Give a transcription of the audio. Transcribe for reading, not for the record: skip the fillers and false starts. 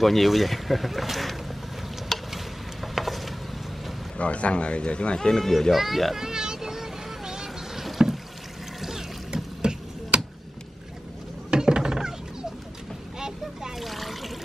Còn nhiều vậy. Rồi xăng rồi giờ chúng ta chế nước dừa vô. Dạ.